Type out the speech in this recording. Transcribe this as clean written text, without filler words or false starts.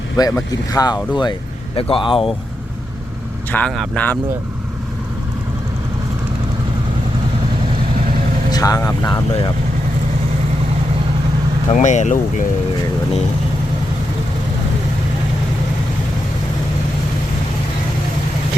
แวะมากินข้าวด้วย แล้วก็เอา ช้างอาบน้ำด้วย ช้างอาบน้ำด้วยครับ ทั้งแม่ลูกเลยวันนี้